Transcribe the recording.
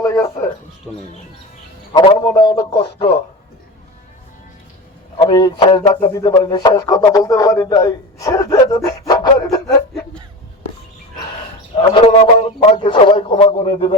গেছে। আমার মনে হয় অনেক কষ্ট। আমি শেষ ডাক্তার দিতে পারি নাই, শেষ কথা বলতে পারি নাই, শেষ দেখা দেখতে পারি নাই। আপনারা আমার মাকে সবাই ক্ষমা করে দিবেন।